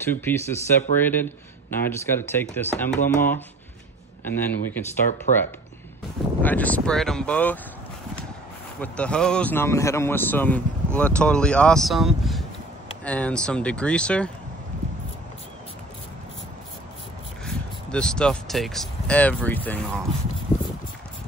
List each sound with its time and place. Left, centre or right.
0.0 s a man's voice: centre
5.3 s speech: left
6.4 s speech: centre
8.8 s speech: centre
17.5 s speech: centre